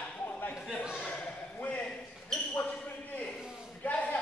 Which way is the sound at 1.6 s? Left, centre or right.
Left.